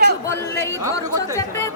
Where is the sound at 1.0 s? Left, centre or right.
Centre.